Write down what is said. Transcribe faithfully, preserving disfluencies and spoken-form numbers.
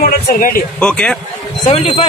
Model sir ಗಾಡಿ. Okay. Seventy five.